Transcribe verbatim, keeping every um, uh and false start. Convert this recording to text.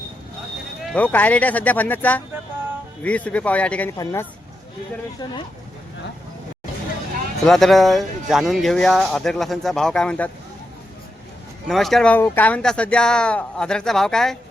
भाऊ, काय रेट आहे सध्या फन्नसचा? वीस रुपये पाव या ठिकाणी फन्नस. चला तर जाणून घेऊया अद्रक लसणचा भाव काय म्हणतात. नमस्कार भाऊ, काय म्हणता सध्या अद्रकचा भाव काय?